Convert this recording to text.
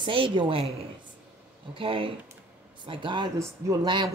Save your ass. Okay? It's like God is, you align.